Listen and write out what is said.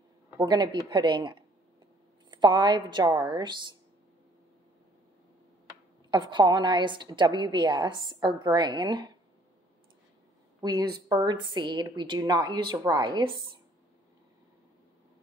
We're going to be putting 5 jars of colonized WBS or grain. We use bird seed. We do not use rice.